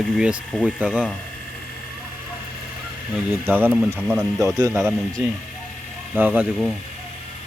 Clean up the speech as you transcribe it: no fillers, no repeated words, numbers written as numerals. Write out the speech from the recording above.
여기 위에서 보고 있다가 여기 나가는 문 잠가놨는데 어디로 나갔는지 나와가지고.